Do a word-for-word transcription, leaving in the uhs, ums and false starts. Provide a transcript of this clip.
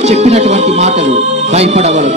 చెప్పినటువంటి మాటలు, భయపడవలదు.